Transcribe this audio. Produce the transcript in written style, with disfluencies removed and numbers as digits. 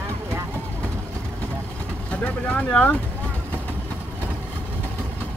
Ada pegangan ya.